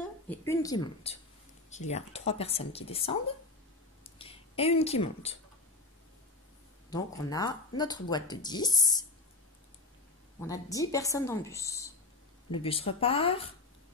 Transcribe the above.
et une qui monte. Il y a 3 personnes qui descendent et une qui monte. Donc on a notre boîte de 10. On a 10 personnes dans le bus. Le bus repart.